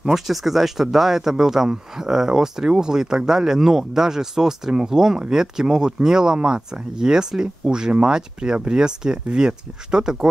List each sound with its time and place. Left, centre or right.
0.0 s speech: centre